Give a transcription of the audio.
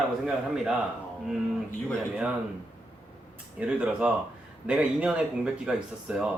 생각을 합니다. 이유가 왜냐면 예를 들어서 내가 2년의 공백기가 있었어요.